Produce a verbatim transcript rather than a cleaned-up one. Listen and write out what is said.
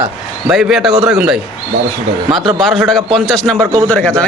ভাই, পেয়ারটা কত রকম ভাই? বারোশো টাকা। মাত্র বারোশো টাকা, পঞ্চাশ নাম্বার কবুতরের খাঁচা।